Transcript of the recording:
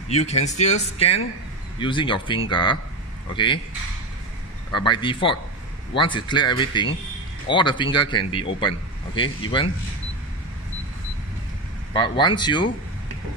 You can still scan using your finger, okay? By default, once you clear everything, all the finger can be open, okay, even. But once you